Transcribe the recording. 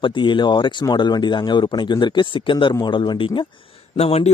47 RX model வண்டி தாங்க விற்பனைக்கு வந்திருக்கு. சிக்கந்தர் மாடல் வண்டிங்க. இந்த வண்டி.